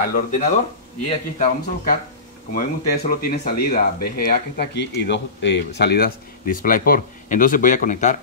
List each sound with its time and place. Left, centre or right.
0.0 s speech: left